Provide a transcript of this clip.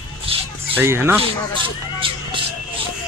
सही है ना?